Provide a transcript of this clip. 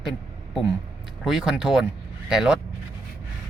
เป็นปุ่ม cruise control แต่รถ